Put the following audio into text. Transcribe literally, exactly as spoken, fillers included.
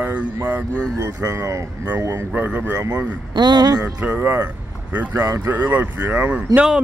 My, my green goes now, me when got a bit of money. Mm-hmm. I'm gonna tell that. They can't take liberty, you know what I mean? No.